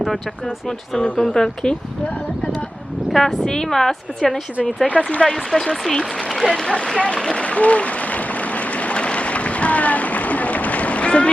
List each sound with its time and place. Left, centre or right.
0.9 s speech: left
1.2 s a woman's voice: centre
3.1 s a woman's voice: centre
5.1 s speech: centre
5.5 s a woman's voice: centre
7.3 s a sound: left